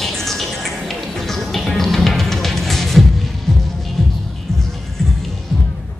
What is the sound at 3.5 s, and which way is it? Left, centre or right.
Music, centre.